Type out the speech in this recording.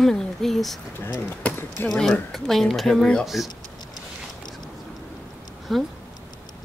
Many of these? Dang. The land cameras. Huh?